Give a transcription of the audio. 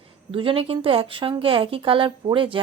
দুজনে কিন্তু একসঙ্গে একই কালার পরে।